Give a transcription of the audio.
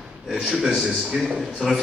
Şüphesiz ki trafik.